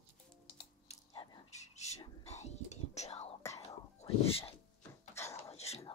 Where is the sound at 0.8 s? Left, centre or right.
Centre.